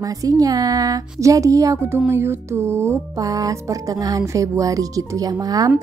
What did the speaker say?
Informasinya. Jadi aku tuh nge-YouTube pas pertengahan Februari gitu ya, Mam.